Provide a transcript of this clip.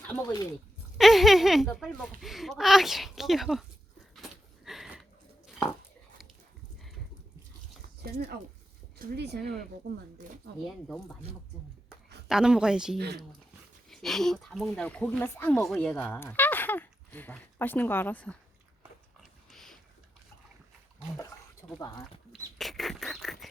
다 먹어 얘. 너 빨리 먹어. 먹어. 아, 귀여워. 쟤는 아 둘리 쟤는 왜 먹으면 안 돼요? 얘는 너무 많이 먹잖아. 나눠 먹어야지. 얘 이거 다 먹는다고 고기만 싹 먹어 얘가. 얘가. 맛있는 거 알아서. 저거 봐.